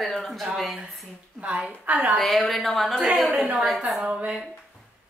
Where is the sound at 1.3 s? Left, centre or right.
Right.